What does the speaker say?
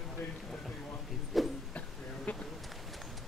Presentation if they want me to.